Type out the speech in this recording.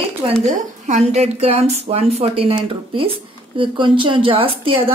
Rate வந்து 100 grams 149 rupees. இது கொஞ்சம் ஜாஸ்தியாக தான்.